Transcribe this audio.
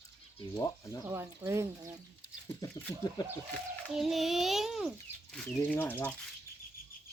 อีวะเนาะ เพราะว่านักเลงเขานะ อีลิง อีลิงน้อยบ่